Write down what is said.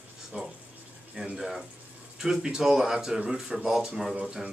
So, and truth be told, I have to root for Baltimore though.